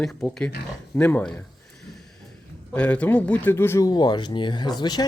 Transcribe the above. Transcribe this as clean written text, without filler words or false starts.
Них поки немає. Тому будьте дуже уважні. Звичайно.